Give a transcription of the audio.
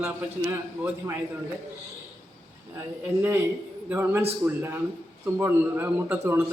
അപ്പച്ചന് ബോധ്യമായതുകൊണ്ട് എന്നെ ഗവൺമെൻറ് സ്കൂളിലാണ് തുമ്പോൺ മുട്ടത്തോണത്ത്.